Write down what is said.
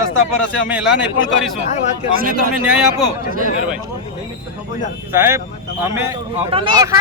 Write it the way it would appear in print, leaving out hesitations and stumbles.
રસ્તા પર હશે. અમે એલાન એ પણ કરીશું. અમને તમે ન્યાય આપો સાહેબ. અમે તમે.